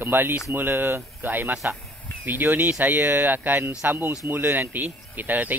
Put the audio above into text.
Kembali semula ke air masak. Video ni saya akan sambung semula nanti. Kita tengok.